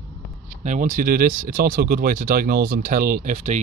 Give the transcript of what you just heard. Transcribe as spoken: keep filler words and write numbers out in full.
Now once you do this, it's also a good way to diagnose and tell if the